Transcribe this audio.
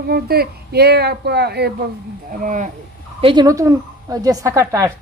মধ্যে এই যে নতুন যে শাখাটা।